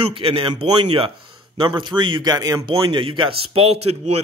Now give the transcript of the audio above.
And Amboyna. Number 3, you've got Amboyna. You've got spalted wood.